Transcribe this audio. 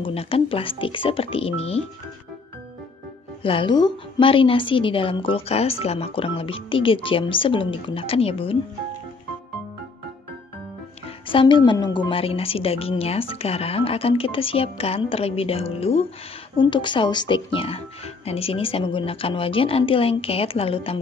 Menggunakan plastik seperti ini. Lalu marinasi di dalam kulkas selama kurang lebih 3 jam sebelum digunakan ya Bun. Sambil menunggu marinasi dagingnya, sekarang akan kita siapkan terlebih dahulu untuk saus steaknya. Nah, di sini saya menggunakan wajan anti lengket, lalu tambahkan